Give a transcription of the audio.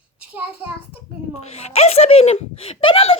Çünkü Elsa yastık benim olmalı. Elsa benim. Ben alacağım.